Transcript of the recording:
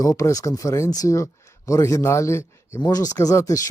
Його прес-конференцію в оригіналі і можу сказати, що